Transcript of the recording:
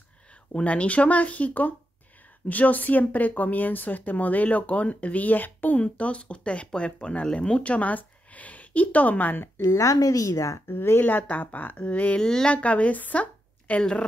Un anillo mágico. Yo siempre comienzo este modelo con 10 puntos, ustedes pueden ponerle mucho más, y toman la medida de la tapa de la cabeza, el